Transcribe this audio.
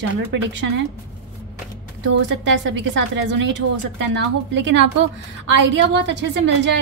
General prediction है, तो हो सकता है सभी के साथ रेजोनेट हो, हो सकता है ना हो, लेकिन आपको आइडिया बहुत अच्छे से मिल जाएगा।